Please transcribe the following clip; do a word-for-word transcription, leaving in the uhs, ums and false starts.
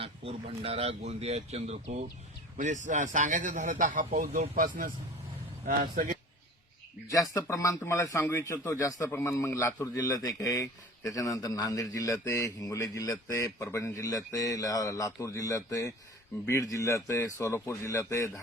नागपूर, भंडारा, गोंदिया, चंद्रपूर, म्हणजे सा- सांगायचं झालं तर हा पाऊस जवळपास ना अं, सगळे जास्त प्रमाण तुम्हाला सांगू इच्छितो. जास्त प्रमाण मग लातूर जिल्ह्यात एक आहे, त्याच्यानंतर नांदेड जिल्ह्यात आहे, हिंगोली जिल्ह्यात आहे, परभणी जिल्ह्यात आहे, ला- लातूर जिल्ह्यात आहे, बीड जिल्ह्यात आहे, सोलापूर जिल्ह्यात आहे.